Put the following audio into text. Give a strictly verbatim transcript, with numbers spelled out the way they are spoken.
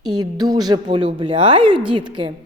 І дуже полюбляють, дітки,